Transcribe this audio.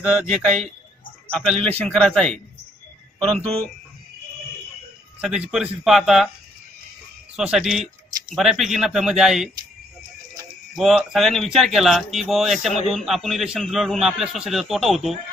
जे काही आपल्याला इलेक्शन करायचं आहे, परंतु सध्याची परिस्थिती पाहता सोसायटी बऱ्यापैकी नफ्यामध्ये आहे. व सगळ्यांनी विचार केला की याच्यामधून आपण इलेक्शन लढून आपल्या सोसायटीचा तोटा होतो.